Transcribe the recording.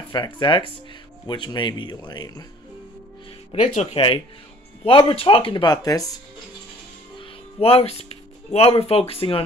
FXX, which may be lame. But it's okay. While we're talking about this, while we're focusing on